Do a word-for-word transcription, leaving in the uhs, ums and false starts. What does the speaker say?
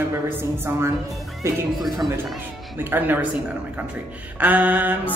I've ever seen someone picking food from the trash. Like, I've never seen that in my country. Um,